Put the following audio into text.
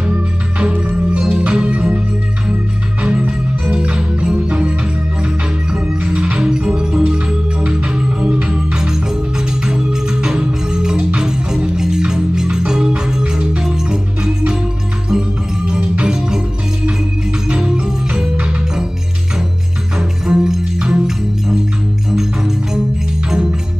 (no speech)